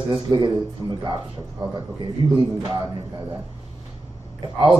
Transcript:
Let's look at it from a God perspective. I was like, okay, if you believe in God and everything like that, if I was